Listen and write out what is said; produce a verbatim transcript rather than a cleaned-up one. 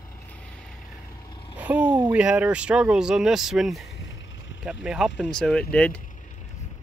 Oh, we had our struggles on this one. Kept me hopping, so it did.